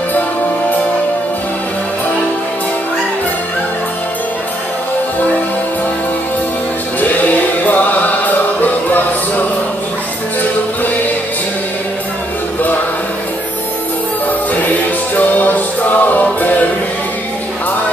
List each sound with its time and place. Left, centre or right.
7.6 s music: left
15.1 s music: left